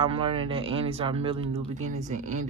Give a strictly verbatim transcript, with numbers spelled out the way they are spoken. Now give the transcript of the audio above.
I'm learning that endings are merely new beginnings and endings.